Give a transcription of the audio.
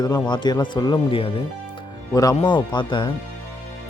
இதெல்லாம் வார்த்தையெல்லாம் சொல்ல முடியாது. ஒரு அம்மாவை பார்த்தேன்.